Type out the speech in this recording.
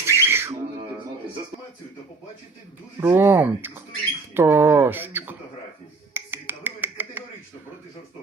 За інформацію та побачити дуже Ромчик, пташечка. фотографії. Світ на виворіт категорично проти жорстокості.